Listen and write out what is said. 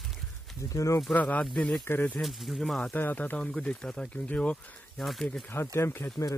जो कि उन्होंने पूरा रात दिन एक करे थे, क्योंकि मैं आता जाता था उनको देखता था, क्योंकि वो यहाँ पे हर टाइम खेत में।